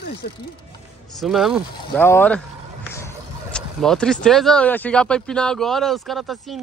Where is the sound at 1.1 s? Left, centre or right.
Centre.